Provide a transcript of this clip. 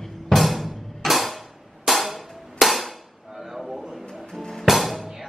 Rồi, 4 rồi. Nhẹ.